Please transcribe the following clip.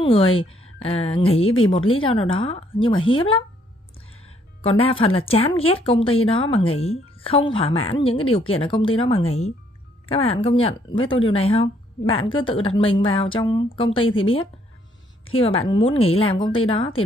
Người nghỉ vì một lý do nào đó, nhưng mà hiếm lắm. Còn đa phần là chán ghét công ty đó mà nghỉ, không thỏa mãn những cái điều kiện ở công ty đó mà nghỉ. Các bạn công nhận với tôi điều này không? Bạn cứ tự đặt mình vào trong công ty thì biết. Khi mà bạn muốn nghỉ làm công ty đó thì